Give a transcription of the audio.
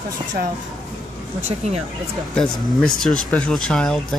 Special Child. We're checking out. Let's go. That's Mr. Special Child.